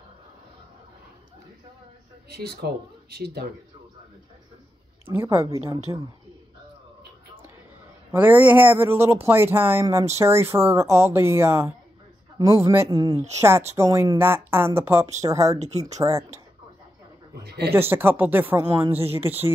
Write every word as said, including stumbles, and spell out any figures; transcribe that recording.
She's cold. She's done. You'll probably be done too. Well, there you have it, a little playtime. I'm sorry for all the uh, movement and shots going not on the pups. They're hard to keep track. They're just a couple different ones, as you can see.